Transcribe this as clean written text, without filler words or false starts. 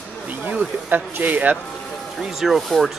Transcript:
The UFJF 3042.